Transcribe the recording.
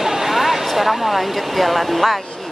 Sekarang mau lanjut jalan lagi.